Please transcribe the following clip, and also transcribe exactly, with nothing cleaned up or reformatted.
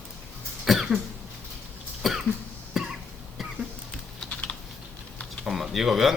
잠깐만, 얘가 왜 안